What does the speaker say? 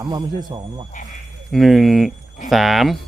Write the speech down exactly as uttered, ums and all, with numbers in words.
มว่ะไม่ใช่สองว่ะ หนึ่งสาม